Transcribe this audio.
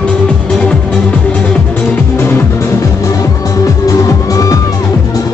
(no speech)